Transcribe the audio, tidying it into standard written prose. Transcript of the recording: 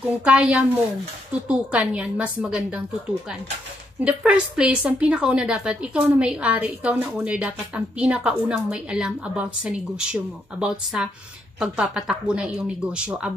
Kung kaya mong tutukan yan, mas magandang tutukan. In the first place, ang pinakauna dapat, ikaw na may-ari, ikaw na owner, dapat ang pinakaunang may alam about sa negosyo mo, about sa pagpapatakbo ng iyong negosyo.